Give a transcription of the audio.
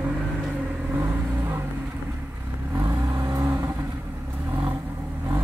(no speech)